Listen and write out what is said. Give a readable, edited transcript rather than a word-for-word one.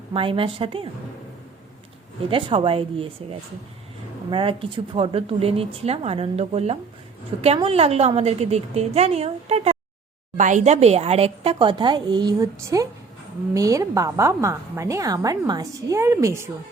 মাইমার সাথে আমি। এটা সবাইরই এসে গেছে। আমরা কিছু ফটো তুলে নিচ্ছিলাম, আনন্দ করলাম। তো কেমন লাগলো আমাদেরকে দেখতে জানিও। Tata. By the way, আর একটা কথা, এই হচ্ছে মেয়ের বাবা মা, মানে আমার মাসি আর মেসো।